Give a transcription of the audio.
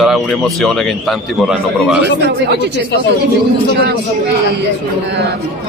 Sarà un'emozione che in tanti vorranno provare. Oggi c'è il voto di fiducia sul